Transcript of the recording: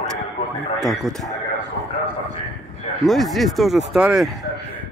Вот так вот. Ну и здесь тоже старые.